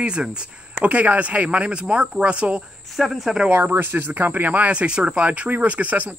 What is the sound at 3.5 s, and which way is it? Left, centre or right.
Speech, right.